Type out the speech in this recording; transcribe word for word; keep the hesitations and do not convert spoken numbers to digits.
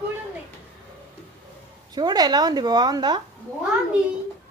చూడు ఎలా ఉంది, బాగుందా? బాగుంది.